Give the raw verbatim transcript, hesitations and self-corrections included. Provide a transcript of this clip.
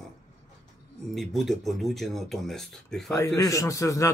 mi bude ponuđeno to mesto. Prihvatio Pa i lično se zna.